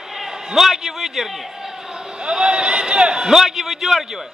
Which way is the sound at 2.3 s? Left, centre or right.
Right.